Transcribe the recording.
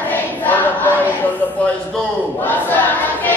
All the boys, all the boys go.